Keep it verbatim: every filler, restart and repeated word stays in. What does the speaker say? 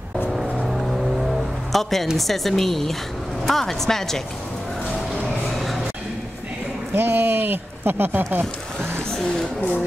Open sesame. Ah, it's magic. Yay!